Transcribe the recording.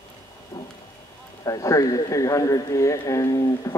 So through the 200 here and